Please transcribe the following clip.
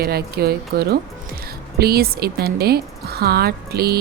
ಆಕಿ ಒಯ್ಕೊರು. Please ಇದಂಡೆ Hartley.